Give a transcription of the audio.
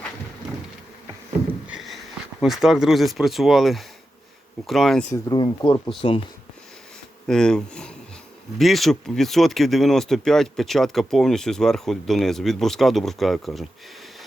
Ось так, друзі, спрацювали українці з другим корпусом. Більше відсотків 95 печатка повністю зверху донизу. Від бруска до бруска, як кажуть.